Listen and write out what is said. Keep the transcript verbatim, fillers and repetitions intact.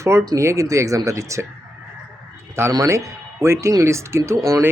Effort নিয়ে কিন্তু এক্সামটা দিচ্ছে। তার মানে ওয়েটিং লিস্ট কিন্তু অনেক।